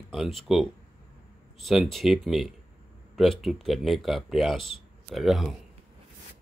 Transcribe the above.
अंश को संक्षेप में प्रस्तुत करने का प्रयास कर रहा हूँ।